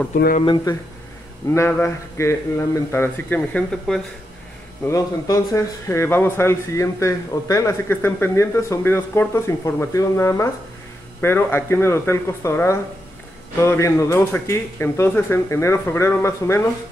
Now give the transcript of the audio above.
Afortunadamente nada que lamentar. Así que mi gente, pues nos vemos entonces. Vamos al siguiente hotel, así que estén pendientes. Son videos cortos, informativos nada más. Pero aquí en el Hotel Costa Dorada, todo bien. Nos vemos aquí entonces en enero, febrero más o menos.